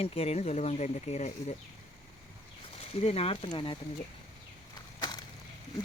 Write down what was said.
கீரைன்னு சொல்லுவாங்க இந்த கீரை. இது இது நார்த்தங்காய் நாற்றுங்க. இது.